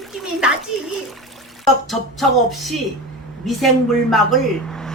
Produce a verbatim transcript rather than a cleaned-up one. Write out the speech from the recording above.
느낌이 나지. 접촉 없이 미생물막을.